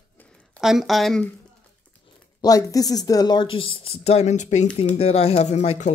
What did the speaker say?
I'm like, this is the largest diamond painting that I have in my collection.